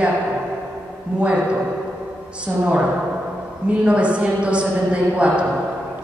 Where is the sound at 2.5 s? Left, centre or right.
Right.